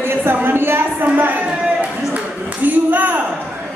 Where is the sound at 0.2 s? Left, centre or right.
Right.